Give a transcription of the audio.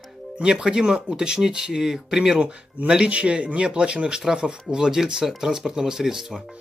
Необходимо уточнить, к примеру, наличие неоплаченных штрафов у владельца транспортного средства.